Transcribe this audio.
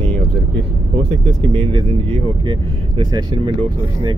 नहीं ऑब्जर्व की। हो सकता है इसकी मेन रीज़न ये हो कि रिसेशन में लोग सोचते हैं।